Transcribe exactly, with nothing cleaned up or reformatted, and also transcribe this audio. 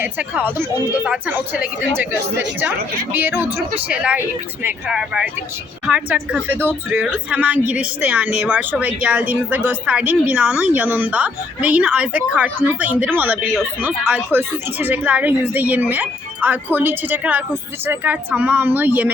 Etek aldım. Onu da zaten otele gidince göstereceğim. Bir yere oturup bir şeyler yiyip içmeye karar verdik. Hard Rock Cafe'de oturuyoruz. Hemen girişte, yani Varşova'ya geldiğimizde gösterdiğim binanın yanında. Ve yine Isaac kartınızda indirim alabiliyorsunuz. Alkolsüz içeceklerde yüzde yirmi, alkollü içecekler, alkolsüz içecekler tamamı yemek.